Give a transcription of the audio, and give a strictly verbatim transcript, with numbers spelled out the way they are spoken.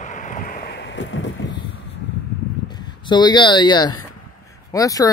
So we got a uh, Western.